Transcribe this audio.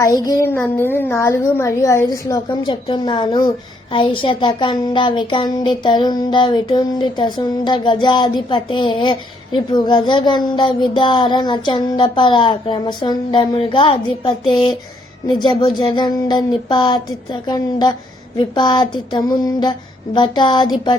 ఐగిరి నందిని 4 మరియు 5 శ్లోకం చెప్తున్నాను. ఐశతకండ విఖండితరుండ విటుండిత సుండ గజాధిపతే రిపు గజగండ విదారణ చండ పరాక్రమ సుండ మృగాధిపతే నిజభుజదండ నిపాతిత కండ విపాతిత ముండ భటాధిప.